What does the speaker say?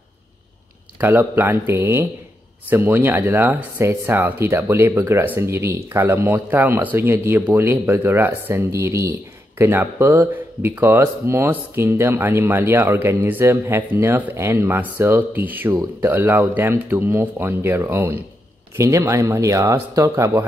Kalau Plantae, semuanya adalah sessile, tidak boleh bergerak sendiri. Kalau motile maksudnya dia boleh bergerak sendiri. Kenapa? Because most kingdom Animalia organism have nerve and muscle tissue to allow them to move on their own. Kingdom Animalia store carbohydrate.